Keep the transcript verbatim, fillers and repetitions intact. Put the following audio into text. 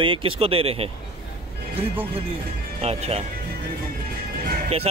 तो ये किसको दे रहे हैं? गरीबों के लिए। अच्छा। गरीबों के लिए। कैसा?